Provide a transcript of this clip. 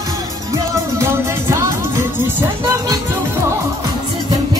悠悠的唱自己选的民族歌，是整天。